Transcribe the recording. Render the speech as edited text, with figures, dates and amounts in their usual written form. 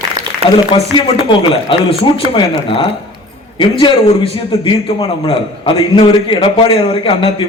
அதுல பசியை மட்டும் போகல, அதுல சூட்சமா என்னன்னா, எம்ஜிஆர் ஒரு விஷயத்தை தீர்க்கமா நம்பினார். அதை இன்ன வரைக்கும் எடப்பாடியார் வரைக்கும் அண்ணா.